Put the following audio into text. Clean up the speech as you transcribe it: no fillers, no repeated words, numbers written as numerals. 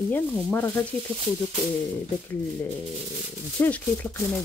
هما راه غادي يطلقوا داك الدجاج كيطلق الماء.